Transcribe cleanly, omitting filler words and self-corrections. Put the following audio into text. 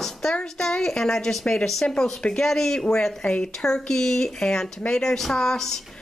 It's Thursday, and I just made a simple spaghetti with a turkey and tomato sauce.